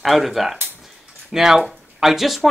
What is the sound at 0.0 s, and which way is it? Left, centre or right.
Speech, centre.